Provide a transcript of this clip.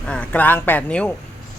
กลาง 8 นิ้ว